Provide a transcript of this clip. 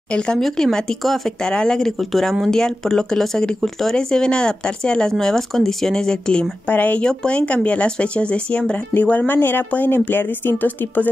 El cambio climático afectará a la agricultura mundial, por lo que los agricultores deben adaptarse a las nuevas condiciones del clima. Para ello, pueden cambiar las fechas de siembra. De igual manera, pueden emplear distintos tipos de